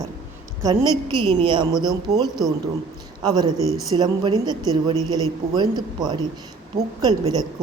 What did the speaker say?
கண்ணுக்கு இனிய அமுதம் போல் தோன்றும் அவரது சிலம்பணிந்த திருவடிகளை புகழ்ந்து பாடி பூக்கள் மிதக்கும்.